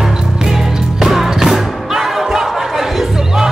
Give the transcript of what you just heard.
I don't walk like I used to walk.